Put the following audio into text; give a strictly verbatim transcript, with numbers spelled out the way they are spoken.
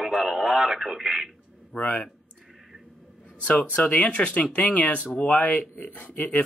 About a lot of cocaine. Right. So, so the interesting thing is why, if